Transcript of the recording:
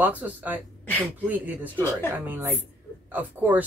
Box was completely destroyed. I mean, like, of course.